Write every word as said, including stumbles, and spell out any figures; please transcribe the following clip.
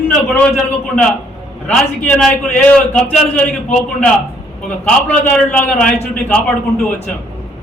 చిన్న గొడవ జరగకుండా, రాజకీయ నాయకులు ఏ కబ్జాలు జరిగి పోకుండా ఒక కాపలాదారులాగా రాయచోటిని కాపాడుకుంటూ వచ్చాం.